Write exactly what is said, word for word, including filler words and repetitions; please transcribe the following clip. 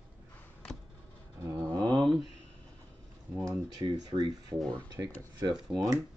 Um, one, two, three, four. Take a fifth one.